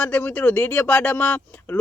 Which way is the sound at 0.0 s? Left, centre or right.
Left.